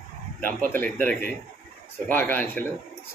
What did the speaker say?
దంపతులు ఇద్దరికి శుభాకాంక్షలు.